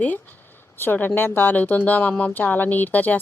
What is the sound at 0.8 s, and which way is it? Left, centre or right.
A woman's voice, left.